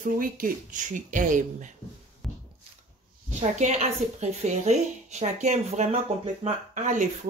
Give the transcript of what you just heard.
Fruits que tu aimes. Chacun a ses préférés. Chacun vraiment complètement a les fruits.